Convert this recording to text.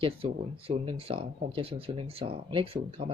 70 012 670 012 เลข0เข้ามา